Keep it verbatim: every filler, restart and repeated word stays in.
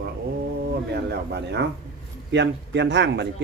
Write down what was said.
ว่าโอ้แม่นแล้วบัดนี้เอ้าเปลี่ยนเปลี่ยนทางบัดนี้